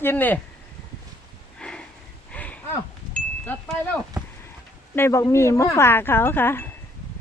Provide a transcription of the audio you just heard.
กินนี่ เอ้า จัดไปเร็ว ได้บอกมีมาฝากเขาค่ะ